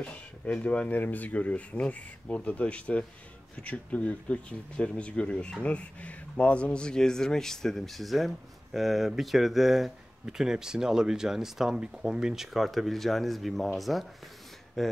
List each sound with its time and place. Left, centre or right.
0.0 s speech: centre